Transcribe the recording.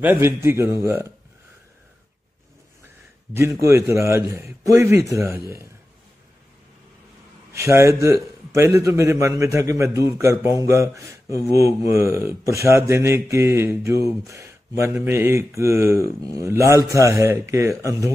मैं विनती करूंगा, जिनको इतराज है, कोई भी इतराज है, शायद पहले तो मेरे मन में था कि मैं दूर कर पाऊंगा, वो प्रसाद देने के जो मन में एक लालसा है कि अंधों।